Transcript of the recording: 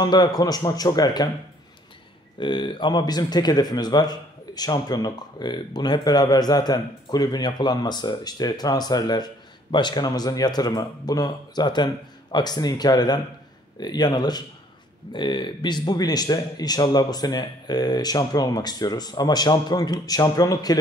Anda konuşmak çok erken. Ama bizim tek hedefimiz var. Şampiyonluk. Bunu hep beraber zaten kulübün yapılanması, işte transferler, başkanımızın yatırımı. Bunu zaten aksini inkar eden yanılır. Biz bu bilinçle inşallah bu sene şampiyon olmak istiyoruz. Ama şampiyonluk kelimesi